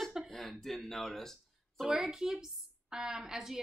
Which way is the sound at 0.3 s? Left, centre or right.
Centre.